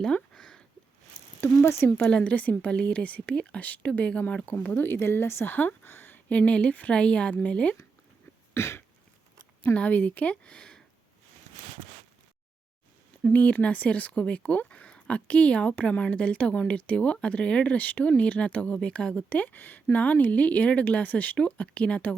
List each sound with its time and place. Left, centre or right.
0.0 s a sound: centre
1.4 s speech: left
2.0 s speech: left
5.0 s speech: left
5.5 s speech: left
8.5 s a sound: left
9.7 s speech: left
13.3 s speech: left
19.1 s speech: left